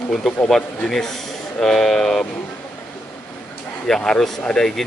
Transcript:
Untuk obat jenis yang harus ada izin.